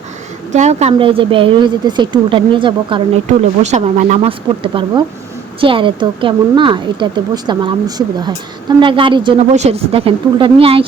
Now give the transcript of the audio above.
যাই হোক, আমরা এই যে বের হয়ে যেতে সেই টুলটা নিয়ে যাব, কারণ এই টুলে বসে আমার মা নামাজ পড়তে পারবো। চেয়ারে তো কেমন না, এটাতে বসলে আমার আম্মুর সুবিধা হয়। তো আমরা গাড়ির জন্য বসে রয়েছি। দেখেন টুলটা নিয়ে।